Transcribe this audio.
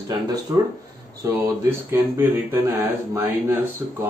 Understood? So this can be written as minus.